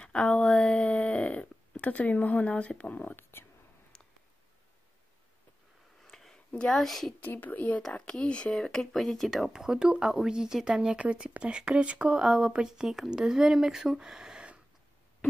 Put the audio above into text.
Ale toto by mohlo naozaj pomôcť. Ďalší tip je taký, že keď pôjdete do obchodu a uvidíte tam nejaké veci pre škrečkov alebo pôjdete niekam do Zverimexu,